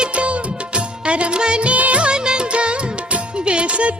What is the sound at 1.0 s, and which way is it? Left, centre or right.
Music, right.